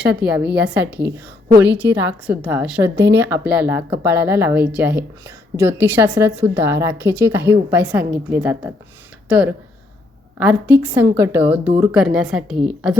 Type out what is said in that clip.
यावी यासाठी होळीची राखसुद्धा श्रद्धेने आपल्याला कपाळाला लावायची आहे. ज्योतिषशास्त्रात सुद्धा राखेचे काही उपाय सांगितले जातात. तर आर्थिक संकट दूर करण्यासाठी अजून.